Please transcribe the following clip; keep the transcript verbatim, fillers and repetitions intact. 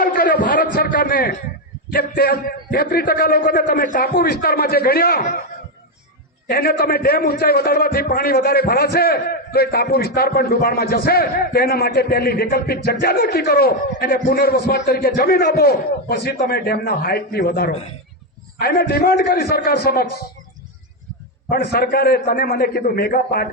કર્યો ભારત સરકારને કે તેત્રીસ ટકા લોકોને તમે ટાપુ વિસ્તારમાં જે ગણ્યા, એને તમે ડેમ ઊંચાઈ વધારવાથી પાણી વધારે ભરાશે તો એ ટાપુ વિસ્તાર પણ ડુબાણમાં જશે. તો એના માટે પહેલી વૈકલ્પિક જગ્યા નક્કી કરો, એને પુનર્વસવાટ તરીકે જમીન આપો, પછી તમે ડેમના હાઇટની વધારો. આ મેં ડિમાન્ડ કરી સરકાર સમક્ષ, પણ સરકારે તને મને કીધું મેગા પાર્ટ.